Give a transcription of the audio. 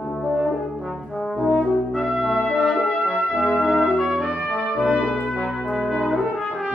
(no speech)